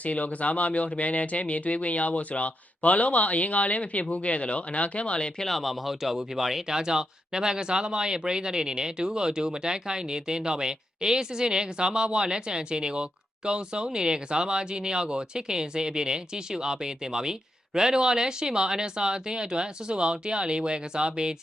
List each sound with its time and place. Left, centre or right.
0.0 s speech: left
5.4 s speech: centre; by 21.3 s right